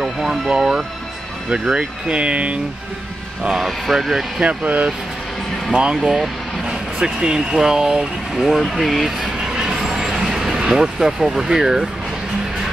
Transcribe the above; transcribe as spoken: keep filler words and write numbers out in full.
Hornblower, The Great King, uh, Frederick Tempest, Mongol, sixteen twelve, War and Peace. More stuff over here.